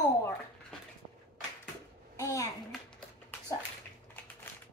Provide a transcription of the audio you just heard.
More. And so.